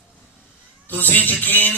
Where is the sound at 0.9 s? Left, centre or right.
Left.